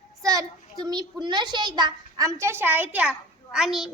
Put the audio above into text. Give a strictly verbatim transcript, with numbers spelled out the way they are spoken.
Sir, तुम्ही पुन्हा एकदा आमच्या शाळेत या आणि.